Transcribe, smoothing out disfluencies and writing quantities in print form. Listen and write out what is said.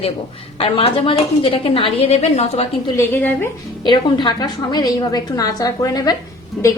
দেবো। আর মাঝে মাঝে কিন্তু এটাকে নাড়িয়ে দেবেন, নতুবা কিন্তু লেগে যাবে। এরকম ঢাকা সমেত এইভাবে একটু নাড়াচাড়া করে নেবেন, দেখবেন।